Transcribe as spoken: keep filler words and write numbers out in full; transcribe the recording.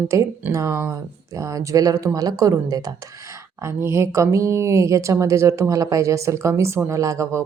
ते ज्वेलर तुम्हाला करून देतात. आणि हे कमी ह्याच्यामध्ये जर तुम्हाला पाहिजे असेल, कमी सोनं लागावं.